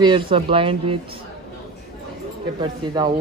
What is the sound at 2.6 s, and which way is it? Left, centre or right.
Speech, centre.